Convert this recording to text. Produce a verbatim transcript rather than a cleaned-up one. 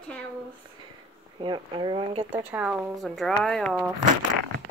Towels. Yep, everyone get their towels and dry off.